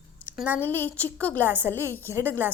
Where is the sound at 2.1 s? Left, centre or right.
Right.